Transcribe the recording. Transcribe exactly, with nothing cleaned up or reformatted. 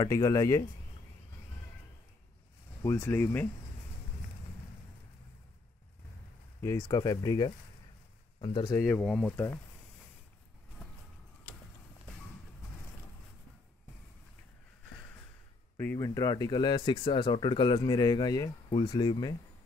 Article है ये full sleeve में। ये इसका फैब्रिक है, अंदर से ये वार्म होता है। Pre winter article है, six assorted colours में रहेगा ये फुल स्लीव में।